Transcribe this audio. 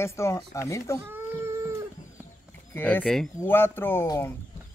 Esto a Milton, que es 4.